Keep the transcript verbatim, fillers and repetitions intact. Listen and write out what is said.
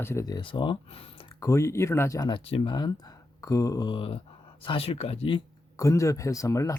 사실에 대해서 거의 일어나지 않았지만 그 어, 사실까지 근접했음을.